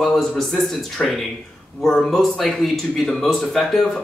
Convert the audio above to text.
Well as resistance training were most likely to be the most effective.